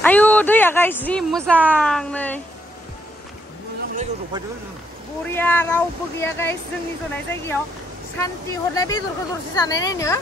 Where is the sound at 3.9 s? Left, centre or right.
Centre.